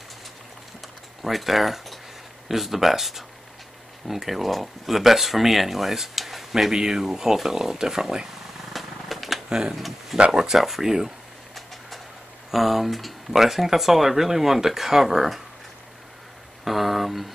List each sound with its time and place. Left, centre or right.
1.2 s speech: centre
8.7 s typewriter: centre
9.5 s speech: centre
9.8 s a sound: centre
10.1 s speech: right
10.4 s speech: centre
12.4 s speech: centre
16.6 s speech: centre